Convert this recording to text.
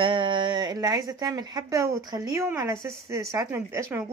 اللي عايزه تعمل حبه وتخليهم على أساس ساعات ما بيبقاش موجود.